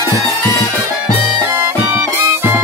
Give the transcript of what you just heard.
(no speech)